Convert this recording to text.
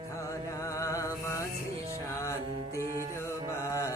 ধরা মাঝে শান্তির।